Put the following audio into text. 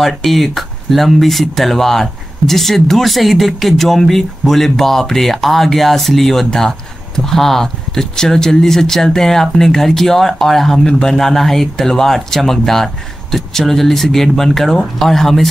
और एक लंबी सी तलवार, जिससे दूर से ही देख के ज़ॉम्बी बोले बाप रे आ गया असली योद्धा। तो हाँ, तो चलो जल्दी से चलते हैं अपने घर की ओर और हमें बनाना है एक तलवार चमकदार। तो चलो जल्दी से गेट बंद करो और हमें।